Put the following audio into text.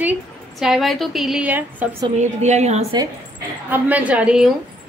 चाय वाय तो पी ली है, सब समेट दिया यहाँ से। अब मैं जा रही हूँ।